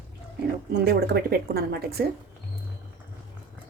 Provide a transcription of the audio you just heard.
నేను ముందే ఉడకబెట్టి పెట్టుకున్నాను అనమాట ఎగ్స్.